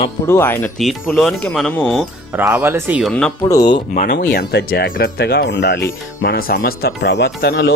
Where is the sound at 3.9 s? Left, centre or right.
Left.